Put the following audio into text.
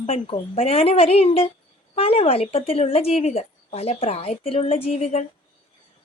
കൊമ്പനാന വരെയുണ്ട്. പല വലിപ്പത്തിലുള്ള ജീവികൾ, പല പ്രായത്തിലുള്ള ജീവികൾ.